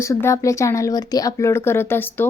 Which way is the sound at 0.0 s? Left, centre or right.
Centre.